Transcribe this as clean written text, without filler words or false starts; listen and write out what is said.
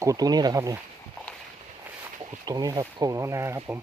ขุดตรงนี้แหละครับเนี่ย ขุดตรงนี้ครับโคกหนองนาครับผม